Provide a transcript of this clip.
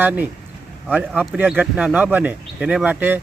અપ્રિય ઘટના ન બને એને માટે.